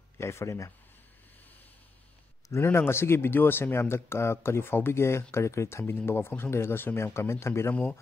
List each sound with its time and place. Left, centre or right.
0.2 s a man's voice: left
2.5 s speech: left
3.9 s speech: left
6.0 s speech: left